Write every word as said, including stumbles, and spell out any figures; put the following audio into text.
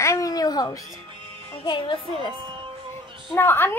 I'm your new host. Okay, let's do this. Now I'm.